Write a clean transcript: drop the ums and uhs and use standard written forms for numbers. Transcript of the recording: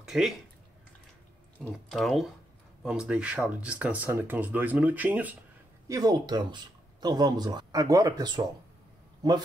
Ok? Então, vamos deixá-lo descansando aqui uns 2 minutinhos e voltamos. Então vamos lá. Agora, pessoal, uma